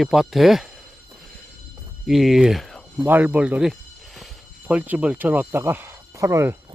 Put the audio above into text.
이 밭에 이 말벌들이 벌집을 쳐놨다가 8월.